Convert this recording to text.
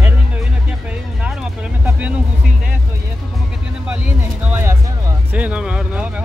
Erling me vino aquí a pedir un arma, pero él me está pidiendo un fusil de esto y esto como que tienen balines y no vaya a ser, va. Sí, no, mejor no. No, mejor.